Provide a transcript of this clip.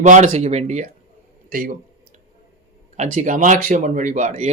வழிபாடு செய்ய வேண்டிய தெய்வம் காஞ்சி காமாட்சி அம்மன் வழிபாடு.